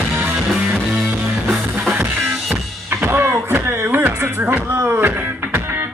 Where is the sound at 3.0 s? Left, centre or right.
Right.